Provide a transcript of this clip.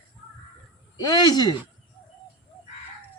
এই যে।